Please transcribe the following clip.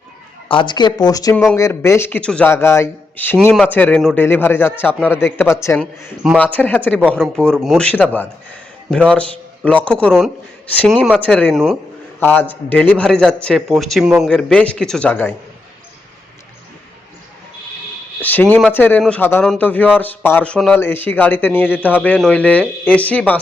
আজকে পশ্চিমবঙ্গের বেশ কিছু জায়গায় শিঙি মাছের রেণু ডেলিভারি যাচ্ছে। আপনারা দেখতে পাচ্ছেন মাছের হ্যাচারি বহরমপুর, মুর্শিদাবাদ। ভিউয়ার্স, লক্ষ্য করুন, শিঙি মাছের রেণু আজ ডেলিভারি যাচ্ছে পশ্চিমবঙ্গের বেশ কিছু জায়গায়। শিঙি মাছের রেণু সাধারণত viewers personal AC গাড়িতে নিয়ে যেতে হবে, নইলে এসি বাস।